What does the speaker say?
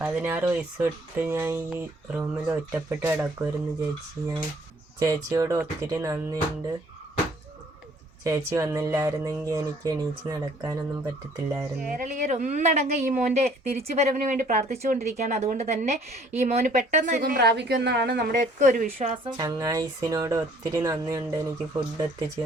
16 വയസ്സ് തൊട്ട് ഞാൻ ഈ റൂമിൽ ഒറ്റപ്പെട്ട് കിടക്കുമായിരുന്നു ചേച്ചി. ഞാൻ ചേച്ചിയോട് ഒത്തിരി നന്ദിയുണ്ട്. ചേച്ചി വന്നില്ലായിരുന്നെങ്കിൽ എനിക്ക് എണീച്ച് നടക്കാനൊന്നും പറ്റത്തില്ലായിരുന്നു. കേരളീയരൊന്നടങ്കം ഈ മോന്റെ തിരിച്ചുവരവിന് വേണ്ടി പ്രാർത്ഥിച്ചുകൊണ്ടിരിക്കുകയാണ്. അതുകൊണ്ട് തന്നെ ഈ മോന് പെട്ടെന്ന് സുഖം പ്രാപിക്കുമെന്നാണ് നമ്മുടെയൊക്കെ ഒരു വിശ്വാസം. ചങ്ങായിസിനോട് ഒത്തിരി നന്ദിയുണ്ട്, എനിക്ക് ഫുഡ് എത്തിച്ച്.